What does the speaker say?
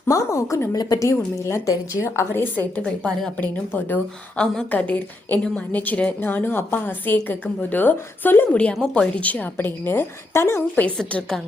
மாமாவுக்கு நம்மளை பற்றிய உண்மையெல்லாம் தெரிஞ்சு அவரே சேர்த்து வைப்பாரு அப்படின்னு போதும். ஆமாம் கதிர், என்ன மன்னிச்சிரு, நானும் அப்பா ஆசையை கேட்கும்போது சொல்ல முடியாமல் போயிடுச்சு அப்படின்னு தனாவும் பேசிட்டு இருக்காங்க.